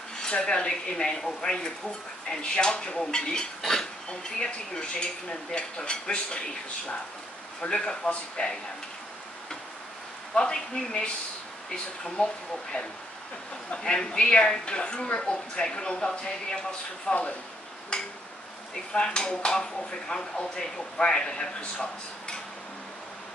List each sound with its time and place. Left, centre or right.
0.2 s dishes: left
4.4 s dishes: left
7.6 s dishes: centre
10.3 s dishes: centre
13.7 s dishes: left